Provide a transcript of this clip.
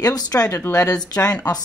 Illustrated Letters, Jane Austen.